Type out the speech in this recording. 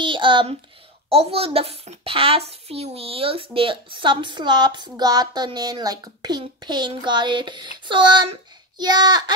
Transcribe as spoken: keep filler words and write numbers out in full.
Um, over the past few years, there some slops gotten in, like a pink paint got it. So um, yeah.